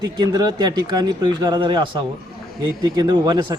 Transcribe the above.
ते केंद्र त्या ठिकाणी प्रवेशद्वाराद्वारे असावं. हे ते केंद्र उभारण्यासाठी.